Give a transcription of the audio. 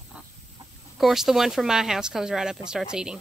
Of course, the one from my house comes right up and starts eating.